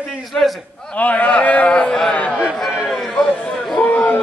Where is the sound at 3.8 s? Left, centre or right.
Left.